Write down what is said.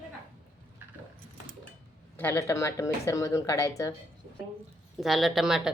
झालं टमाटर मिक्सरमधून काढायचं. झालं टमाटर.